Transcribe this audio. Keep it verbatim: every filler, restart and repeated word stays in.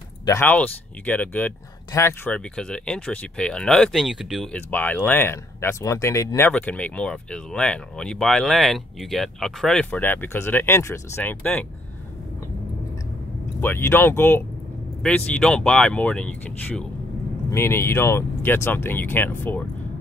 The house, you get a good tax credit because of the interest you pay. Another thing you could do is buy land. That's one thing they never can make more of is land. When you buy land, you get a credit for that because of the interest. The same thing. But you don't go, basically you don't buy more than you can chew, meaning you don't get something you can't afford.